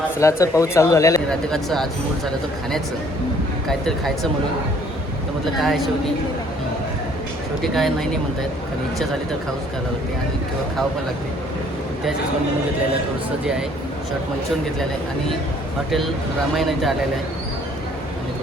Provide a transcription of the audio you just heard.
चला, पाऊस चालू झालेला आहे. राधिकाचं आज मूड झालं तर खाण्याचं, काहीतरी खायचं म्हणून. तर म्हटलं काय आहे शेवटी शेवटी काय नाही नाही म्हणतायत, कारण इच्छा झाली तर खाऊच खायला लागते आणि किंवा खावं पण लागते. त्याच हिशोबाने मेनू घेतलेलं आहे. थोडंसं जे आहे शॉर्ट मंचुरियन घेतलेलं आहे आणि हॉटेल रामायण इथे आलेलं आहे. आणि.